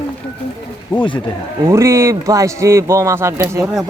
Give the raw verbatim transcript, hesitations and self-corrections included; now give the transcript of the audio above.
বুঝছে দেখেন। ওরে বাইশ রে, বম মাছ আটকাইছে।